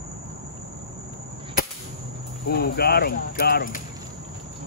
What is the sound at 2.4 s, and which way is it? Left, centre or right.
Speech, left.